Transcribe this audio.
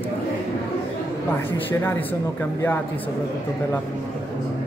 Ma gli scenari sono cambiati soprattutto per la